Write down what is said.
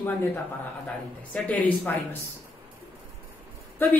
मान्यता पर आधारित है, सेटेरिस पारिबस। तभी।